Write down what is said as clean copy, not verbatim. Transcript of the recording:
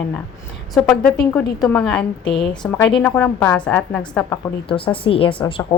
So pagdating ko dito, mga ante, sumakay din ako ng bus at nag-stop ako dito sa CS or sa